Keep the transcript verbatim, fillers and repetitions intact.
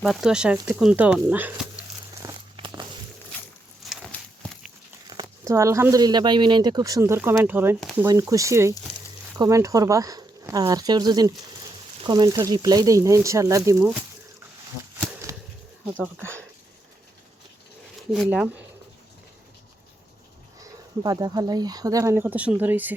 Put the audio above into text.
বাতুয়া শাক কোনটাও না। তো আলহামদুলিল্লাহ ভাই বোনাইতে খুব সুন্দর কমেন্ট করেন, বোন খুশি হই কমেন্ট করবা। আর কেউ যদি কমেন্টের রিপ্লাই দেই না, ইনশাল্লাহ দিমু। দিলাম বাদা ফালাই, ওদেখানে কত সুন্দর হয়েছে।